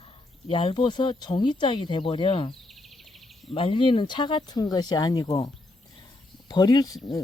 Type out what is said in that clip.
얇아서 종이짝이 돼버려. 말리는 차 같은 것이 아니고.